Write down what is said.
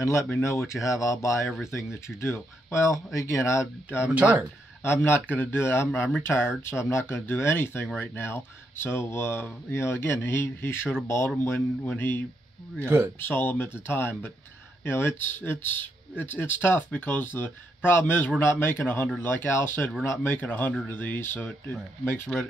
And let me know what you have. I'll buy everything that you do. Well, again, I'm retired. I'm not going to do it. I'm retired, so I'm not going to do anything right now. So, you know, again, he should have bought them when he saw them at the time. But you know, it's tough because the problem is we're not making 100. Like Al said, we're not making 100 of these, so it makes